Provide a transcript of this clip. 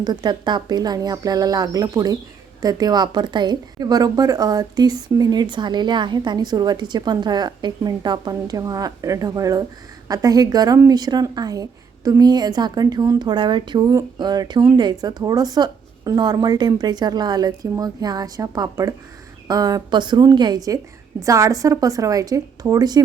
तो त्यात तापेल आणि आपल्याला लागलं पुढे तर ते वापरता येईल. बरोबर 30 मिनिट झालेले आहेत आणि सुरुवातीचे 15 एक मिनटं आपण जेव्हा ढवळलं. आता हे गरम मिश्रण आहे, तुम्ही झाकण ठेवून थोडा वेळ ठेवून द्यायचं. थोडंसं नॉर्मल टेम्परेचरला आलं की मग ह्या अशा पापड पसरून घ्यायचे, जाडसर पसरवायचे, थोडीशी.